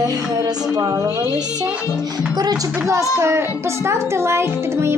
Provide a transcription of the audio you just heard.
Розбалувалися. Коротше, будь ласка, поставте лайк під моїм.